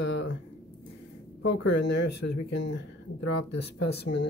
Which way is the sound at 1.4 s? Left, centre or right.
Left.